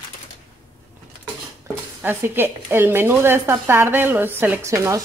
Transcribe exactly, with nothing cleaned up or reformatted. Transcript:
Así que el menú de esta tarde lo seleccionó.